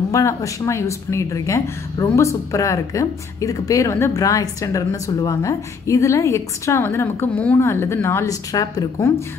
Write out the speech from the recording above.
ரொம்ப வருஷமாக யூஸ் பண்ணிகிட்டு இருக்கேன். ரொம்ப சூப்பராக இருக்குது. இதுக்கு பேர் வந்து ப்ரா எக்ஸ்டெண்டர்னு சொல்லுவாங்க. இதில் எக்ஸ்ட்ரா வந்து நமக்கு 3 அல்லது 4 ஸ்ட்ராப் இருக்கும்.